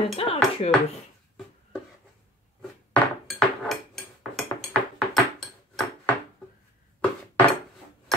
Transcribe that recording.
De açıyoruz.